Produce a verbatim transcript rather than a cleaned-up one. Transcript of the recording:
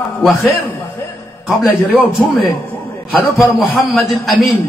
Wa khair kabla jariwa utume hado para Muhammad al-Amin.